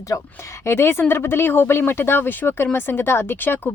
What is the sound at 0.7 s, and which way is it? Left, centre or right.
Speech, left.